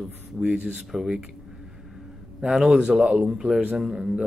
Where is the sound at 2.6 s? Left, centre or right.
Centre.